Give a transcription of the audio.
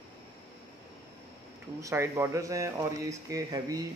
To side borders हैं और ये इसके हैवी।